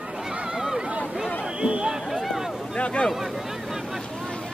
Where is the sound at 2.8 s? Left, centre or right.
Left.